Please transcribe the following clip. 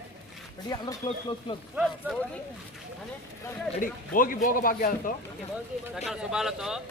Ready, అందరూ close close close. Ready. Bhogi భోగ భాగ్యాలతో, సకల శుభాలతో.